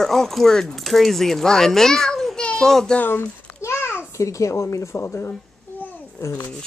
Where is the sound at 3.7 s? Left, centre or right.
Left.